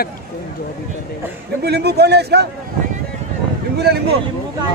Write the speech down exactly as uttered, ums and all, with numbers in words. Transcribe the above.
लींबू लींबू कौन है इसका? लींबू लींबू।